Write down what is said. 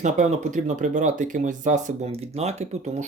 Напевно, потрібно прибирати якимось засобом від накипу, тому